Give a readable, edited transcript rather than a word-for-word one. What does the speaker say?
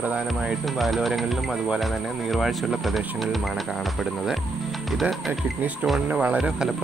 പ്രധാനമായിട്ടും വയലോരങ്ങളിലും അതുപോലെ തന്നെ നീർവാഴ്ചയുള്ള പ്രദേശങ്ങളിലുമാണ് കാണപ്പെടുന്നത്. ഇത് കിഡ്നി സ്റ്റോണിന് വളരെ.